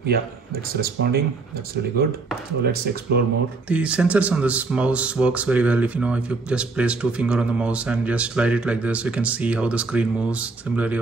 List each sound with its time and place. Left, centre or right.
0.7 s speech: right
2.6 s speech: right
3.6 s speech: centre